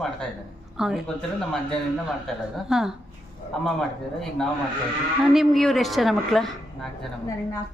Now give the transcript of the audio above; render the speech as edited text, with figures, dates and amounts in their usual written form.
ಮಾಡ್ತಾ ಇದ್ದಾರೆ. ನಮಗೆ ಗೊತ್ತಿರೋ ನಮ್ಮ ಅಜ್ಜನಿಂದ ಮಾಡ್ತಾ ಇರೋದು. ಅಮ್ಮ ಮಾಡ್ತಿದ್ರು, ಈಗ ನಾವು ಮಾಡ್ತಾ ಇದ್ದೀವಿ. ನಿಮ್ಗೆ ಇವ್ರು ಎಷ್ಟು ಜನ ಮಕ್ಕಳು? ನಾಲ್ಕು ಜನ. ನನಗೆ ನಾಲ್ಕು.